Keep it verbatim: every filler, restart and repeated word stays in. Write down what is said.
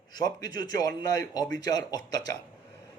সব কিছু হচ্ছে অন্যায়, অবিচার, অত্যাচার।